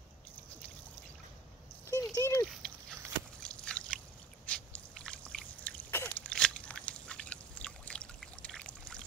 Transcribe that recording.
Teeter, teeter.